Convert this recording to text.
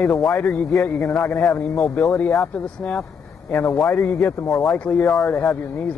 The wider you get, you're not going to have any mobility after the snap, and the wider you get, the more likely you are to have your knees.